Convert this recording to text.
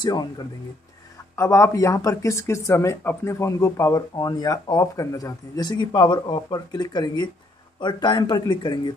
इसे ऑन कर देंगे। अब आप यहाँ पर किस किस समय अपने फ़ोन को पावर ऑन या ऑफ करना चाहते हैं, जैसे कि पावर ऑफ पर क्लिक करेंगे और टाइम पर क्लिक करेंगे।